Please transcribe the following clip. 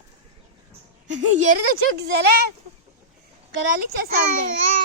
Yeri de çok güzel he. Kraliçe sandı.